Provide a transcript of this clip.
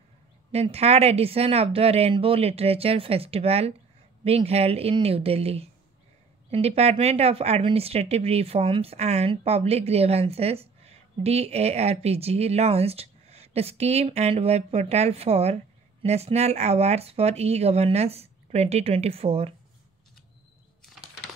Then third edition of the Rainbow Literature Festival being held in New Delhi. The Department of Administrative Reforms and Public Grievances DARPG launched the scheme and web portal for National Awards for E-Governance 2024.